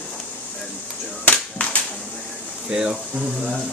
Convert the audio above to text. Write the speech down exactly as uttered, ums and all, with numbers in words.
Fail.